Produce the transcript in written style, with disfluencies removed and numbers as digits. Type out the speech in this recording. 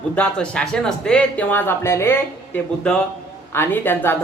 बुद्धाचं शासन असते तेव्हाच आपल्याला ते बुद्ध आणि त्यांचा.